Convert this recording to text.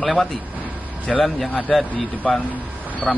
Melewati jalan yang ada di depan.